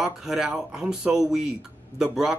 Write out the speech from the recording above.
Cut out. I'm so weak. The bra.